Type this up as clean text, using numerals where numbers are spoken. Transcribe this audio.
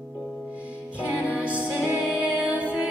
Can I sail through?